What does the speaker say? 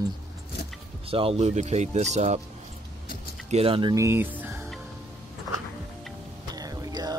So I'll lubricate this up, get underneath. There we go.